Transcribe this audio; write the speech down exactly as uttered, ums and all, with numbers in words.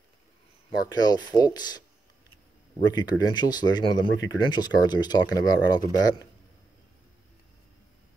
Markelle Fultz, rookie credentials. So there's one of them rookie credentials cards I was talking about right off the bat.